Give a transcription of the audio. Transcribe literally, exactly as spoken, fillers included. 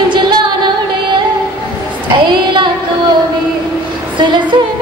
ஜில்லான உடைய ஸ்டைலாக்குவோமே சில.